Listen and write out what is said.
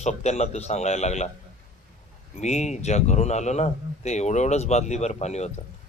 सोबत्यांना तो सांगायला लागला, मी ज्या घरून आलो ना, ते एवढं एवढंच बादलीभर पाणी होतं.